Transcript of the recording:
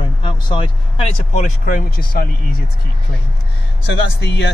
Outside, and it's a polished chrome, which is slightly easier to keep clean. So that's the